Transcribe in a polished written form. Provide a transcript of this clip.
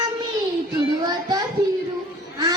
आम्ही तुडवत फिरू.